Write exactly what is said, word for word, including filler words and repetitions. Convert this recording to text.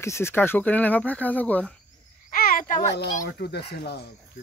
Que esses cachorros querem levar pra casa agora. É, tá lá. Lá, lá, o Arthur descendo lá.